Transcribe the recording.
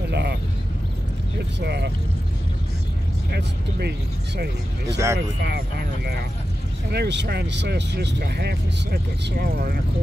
But that's to be seen. It's only 500 now. And they was trying to say it's just a half a second slower and a quarter.